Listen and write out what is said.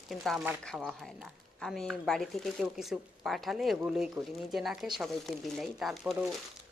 কিন্তু আমার খাওয়া হয় না। আমি বাড়ি থেকে কেউ কিছু পাঠালে এগুলোই করি, নিজে না খেয়ে সবাইকে বিলাই। তারপরেও।